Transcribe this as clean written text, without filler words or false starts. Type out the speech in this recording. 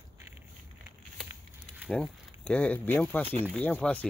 ¿Ven? Que es bien fácil, bien fácil.